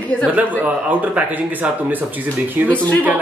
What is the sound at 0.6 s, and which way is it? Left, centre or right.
Speech, right.